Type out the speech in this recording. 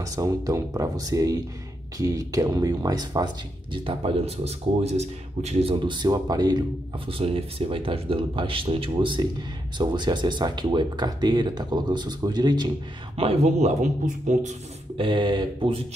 Então, para você aí que quer um meio mais fácil de estar pagando suas coisas, utilizando o seu aparelho, a função NFC vai estar ajudando bastante você. É só você acessar aqui o app carteira, tá colocando suas coisas direitinho. Mas vamos lá, vamos para os pontos positivos.